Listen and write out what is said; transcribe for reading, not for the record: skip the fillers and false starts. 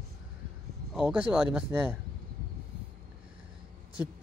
あ、お菓子はありますね。チップ。